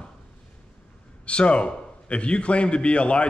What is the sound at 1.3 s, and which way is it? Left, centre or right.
A man's voice, left.